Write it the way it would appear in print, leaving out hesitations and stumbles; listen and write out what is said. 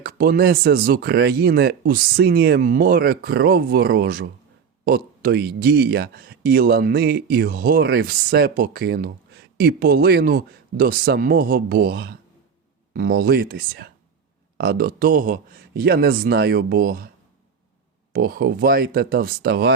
Понесе з України у синє море кров ворожу, от тоді я і лани, і гори все покину, і полину до самого Бога молитися. А до того я не знаю Бога. Поховайте та вставайте.